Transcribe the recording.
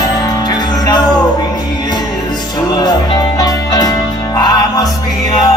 To know me is to love. I must be